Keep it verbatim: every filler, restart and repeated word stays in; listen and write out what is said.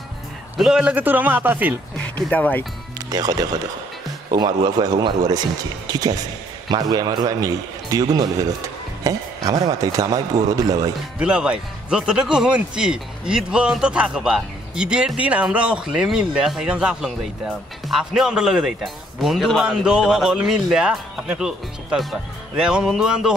দুলাভাই লগে তোর মাত আছিল। কিতা ভাই? দেখো দেখো দেখো, ও মারুয়া ফুয়াই হো মারুয়ারে চিনছি, ঠিক আছে, মারুয়ায় মারুয়ায় মিল দুইও গুণ ফেরত। হ্যাঁ, আমার মাথায় তো আমার বড় দুলাভাই। দুলাভাই যতটুকু শুনছি ঈদ পর্যন্ত থাকবা, ঈদের দিন আমরা অখলে মিললে চাইতাম জাফলং যাইতাম, আপনিও আমরা লগে যাইতাম, বন্ধু বান্ধব সকল মিললে। আপনি একটু চুপ থাকবা, এখন বন্ধু বান্ধব।